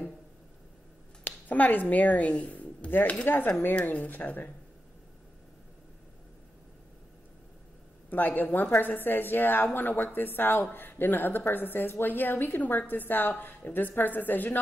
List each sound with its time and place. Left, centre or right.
1.2 s a woman's voice: left
3.3 s a woman's voice: left
8.1 s a woman's voice: left